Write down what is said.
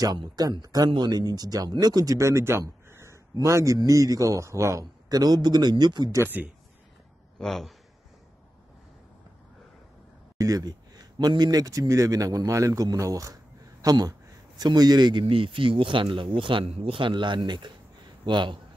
Jàmm kan moo ne ñu ngi ci jàmm? Nekkuñ ci benn jàmm. Maa ngi nii di ko wax, waaw, te dama bëgg nag ñëpp jot si, waaw. Milieu bi, man mi nekk ci milieu bi nag, man maa leen ko mën a wax. Xam nga sama yëree gi nii fii Wuxaan la, Wuxaan laa nekk, waaw.